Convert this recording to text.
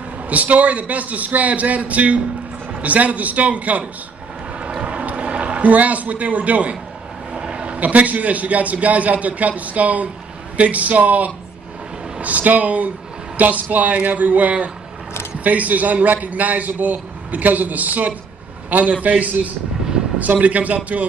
The story that best describes attitude is that of the stonecutters who were asked what they were doing. Now picture this, you got some guys out there cutting stone, big saw, stone, dust flying everywhere, faces unrecognizable because of the soot on their faces. Somebody comes up to them.